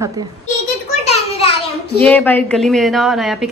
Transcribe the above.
खाते हैं। ये भाई गली में ना अनाया पे।